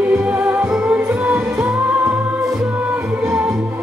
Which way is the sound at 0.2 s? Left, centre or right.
Right.